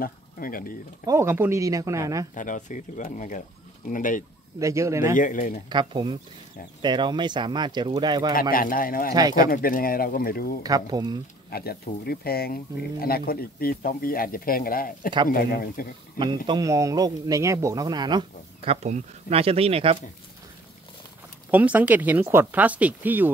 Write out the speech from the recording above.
เนาะมันก็ดีแล้ว โอ้คำพูดนี้ดีนะคุณอานะ ถ้าเราซื้อทุกวันมันได้ ได้เยอะเลยนะ ได้เยอะเลยนะ ครับผม ครับ แต่เราไม่สามารถจะรู้ได้ว่า คาดการณ์ได้เนาะใช่ครับ อนาคตมันเป็นยังไงเราก็ไม่รู้ ครับผม อาจจะถูกหรือแพงหรืออนาคตอีกปี2 ปีอาจจะแพงก็ได้ ครับผม เราก็ไม่รู้ มันต้องมองโลกในแง่บวกเนาะคุณอาเนาะครับผมคุณอาเชิญที่นี่หน่อยครับ ผมสังเกตเห็นขวดพลาสติกที่อยู่